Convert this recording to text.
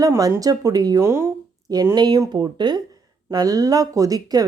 மஞ்சள் பொடியும் எண்ணெயும் போட்டு நல்லா கொதிக்க.